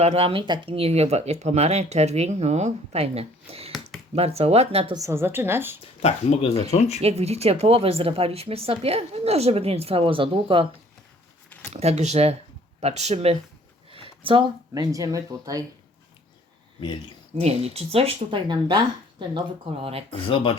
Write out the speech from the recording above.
Barwami, takimi jak pomarańcz, czerwień, no fajne. Bardzo ładna, to co, zaczynasz? Tak, mogę zacząć. Jak widzicie, połowę zrapaliśmy sobie, no żeby nie trwało za długo. Także patrzymy, co będziemy tutaj mieli. Mieli. Czy coś tutaj nam da ten nowy kolorek? Zobacz.